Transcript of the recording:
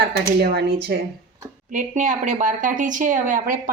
બહાર કાઢી લેવાની છે. પ્લેટને આપણે બહાર કાઢી છે. હવે આપણે